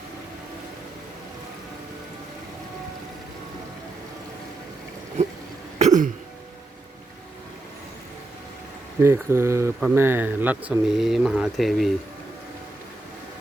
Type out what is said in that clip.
นี่คือพระแม่ลักษมีมหาเทวี